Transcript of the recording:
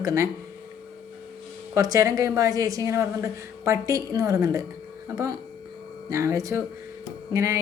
നിൽക്കുന്നത്. കുറച്ച് നേരം കഴിയുമ്പോൾ ആ ചേച്ചി ഇങ്ങനെ പറയുന്നുണ്ട്, പട്ടി എന്ന് പറയുന്നുണ്ട്. അപ്പം ഞാൻ വെച്ചു ഇങ്ങനെ.